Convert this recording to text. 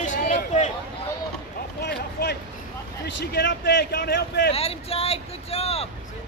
Get up there. Halfway, halfway. Fishy, get up there. Go and help him. At him, Jade. Good job.